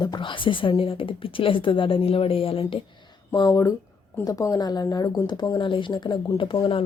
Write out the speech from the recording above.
Process అండి. నాకైతే పిచ్చిలేస్తుంది ఆడ నిలబడేయాలంటే. మా వాడు గుంత పొంగనాలు అన్నాడు. గుంత పొంగనాలు వేసినాక నాకు గుంట పొంగనాలు.